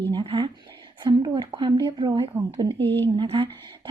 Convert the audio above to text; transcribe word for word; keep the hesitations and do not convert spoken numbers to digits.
นะคะสำรวจความเรียบร้อยของตนเองนะคะ